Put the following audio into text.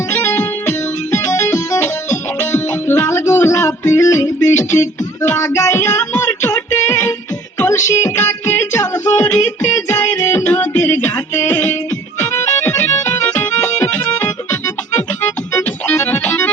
লাল গোলাপি লিপস্টিক লাগাইয়া মোর ঠোঁটে, কলসি কাকে জল ভরিতে যায় রে নদীর ঘাটে।